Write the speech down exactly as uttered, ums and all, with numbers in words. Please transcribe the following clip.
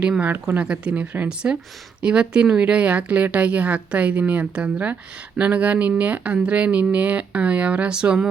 ಮಾಡ್ಕೊಳಕತ್ತೀನಿ friends. ಇವತ್ತಿನ video ಯಾಕೆ ಲೇಟಾಗಿ ಹಾಕ್ತಾಯಿದ್ದೀನಿ ಅಂತಂದ್ರೆ, ನನಗೆ ನಿನ್ನೆ ಅಂದರೆ ನಿನ್ನೆ ಯಾವರ ಸೋಮವಾರ.